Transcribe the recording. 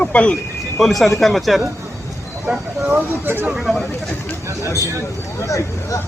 Uppal police అధికారులు వచ్చారు.